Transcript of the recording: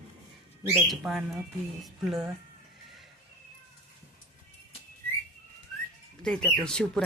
विड्याची पानं, पीस, फुलं. जायचं आपल्या शिवपुरा.